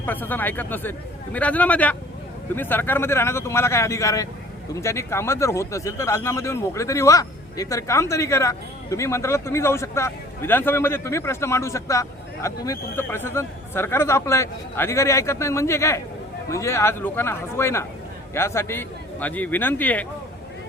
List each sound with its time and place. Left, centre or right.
0.0 s speech: centre